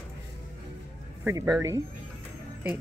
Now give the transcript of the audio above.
Pretty birdie.